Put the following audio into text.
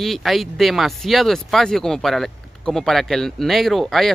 Y hay demasiado espacio como para que el negro haya